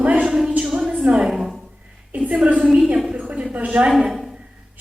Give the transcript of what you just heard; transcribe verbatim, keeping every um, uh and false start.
Майже ми нічого не знаємо. І цим розумінням приходить бажання.